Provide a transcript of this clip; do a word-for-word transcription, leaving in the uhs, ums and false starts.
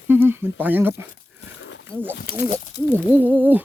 มันปลายังครับ จวบจวบโอ้โห